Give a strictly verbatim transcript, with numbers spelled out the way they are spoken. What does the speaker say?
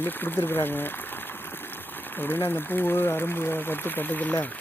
கொடுத்துருக்குறாங்க. எப்படின்னா அந்த பூ அரும்பு கொத்து கட்டுதில்ல.